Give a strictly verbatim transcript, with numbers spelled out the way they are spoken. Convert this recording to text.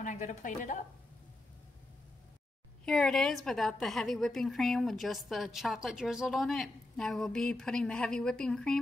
When I go to plate it up. Here it is without the heavy whipping cream, with just the chocolate drizzled on it. Now I will be putting the heavy whipping cream.